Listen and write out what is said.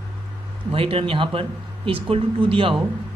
वही टर्म यहाँ पर इक्वल टू 2 दिया हो।